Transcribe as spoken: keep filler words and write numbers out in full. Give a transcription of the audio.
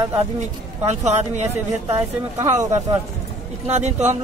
आदमी, पाँच सौ आदमी ऐसे भेजता है, ऐसे में कहाँ होगा स्वास्थ्य? इतना दिन तो हम।